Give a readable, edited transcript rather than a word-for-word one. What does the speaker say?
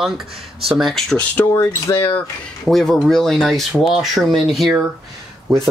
Some extra storage there. We have a really nice washroom in here with